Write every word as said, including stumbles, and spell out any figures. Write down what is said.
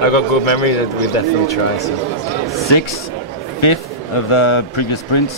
I got good memories. We'll definitely try. So. Sixth, fifth of the previous sprints.